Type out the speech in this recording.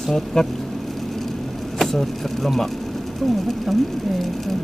Shortcut lamah. Kawng a va tam ve.